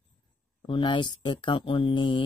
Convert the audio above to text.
19 एकम 19।